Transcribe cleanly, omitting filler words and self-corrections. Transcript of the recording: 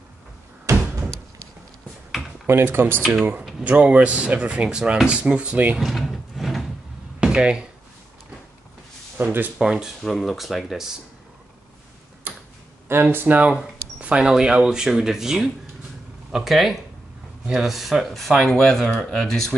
When it comes to drawers, everything's runs smoothly. Okay, from this point, room looks like this. And now, finally, I will show you the view. Okay, we have a fine weather this week.